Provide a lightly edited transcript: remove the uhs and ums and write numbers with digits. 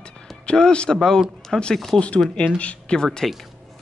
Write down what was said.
Just about, I would say close to an inch, give or take.